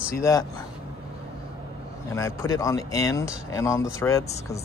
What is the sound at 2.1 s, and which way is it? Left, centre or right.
Speech, centre.